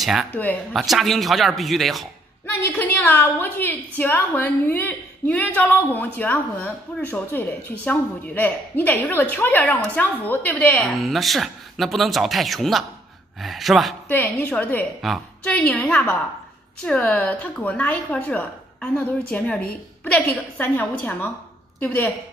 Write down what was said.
钱。对。啊，家庭条件必须得好。那你肯定了，我去结完婚，女人找老公结完婚不是受罪的，去享福去嘞。你得有这个条件让我享福，对不对？嗯，那是，那不能找太穷的，哎，是吧？对，你说的对。啊，这是因为啥吧？这他给我拿一块这，俺那都是见面礼，不得给个30005000吗？对不对？